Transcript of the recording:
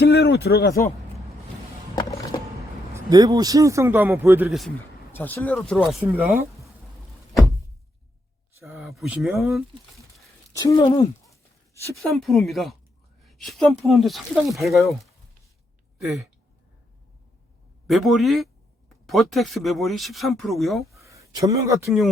실내로 들어가서 내부 시인성도 한번 보여드리겠습니다. 자, 실내로 들어왔습니다. 자, 보시면 측면은 13%입니다. 13%인데 상당히 밝아요. 네. 매버리, 버텍스 매버리 13%고요. 전면 같은 경우.